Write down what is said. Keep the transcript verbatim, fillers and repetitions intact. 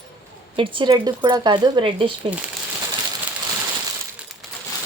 మిర్చి రెడ్ కూడా కాదు, రెడ్డిష్ పింక్.